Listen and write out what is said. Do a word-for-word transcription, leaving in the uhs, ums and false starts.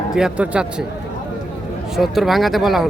তিয়াত্তর চাচ্ছে, সত্তর ভাঙাতে বলা হলো।